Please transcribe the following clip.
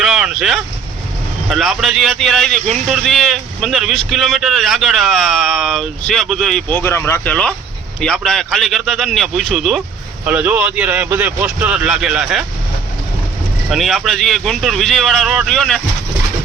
ગ્રહણ છે. એટલે આપણે જે અત્યારે અહીંથી ગુંટુરથી 15-20 કિલોમીટર જ આગળ છે બધો એ પ્રોગ્રામ રાખેલો. એ આપણે અહીંયા ખાલી કરતા હતા ને ત્યાં પૂછ્યું હતું. એટલે જો અત્યારે અહીંયા બધે પોસ્ટર જ લાગેલા છે. અને આપણે જે ગુંટુર વિજયવાડા રોડ રહ્યો ને.